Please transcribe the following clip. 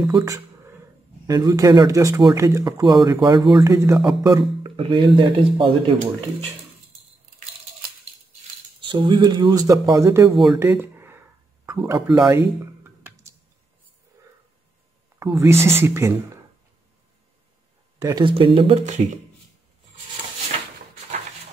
Input, and we can adjust voltage up to our required voltage. The upper rail, that is positive voltage. So we will use the positive voltage to apply to VCC pin, that is pin number 3.